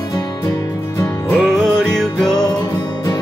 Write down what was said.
Would you go?